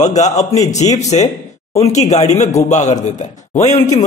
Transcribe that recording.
बग्गा अपनी जीप से उनकी गाड़ी में गोबा कर देता है। वहीं उनकी।